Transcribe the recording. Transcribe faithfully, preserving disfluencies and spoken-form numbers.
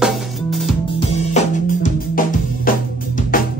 (no speech)